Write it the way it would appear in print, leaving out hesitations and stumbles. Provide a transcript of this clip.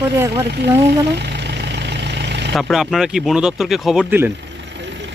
করে একবার কি হয়ে গেল। তারপরে আপনারা কি বন দপ্তরকে খবর দিলেন?